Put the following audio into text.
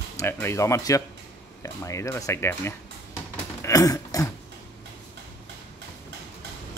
Đấy, lấy gió mặt trước. Máy rất là sạch đẹp nhé.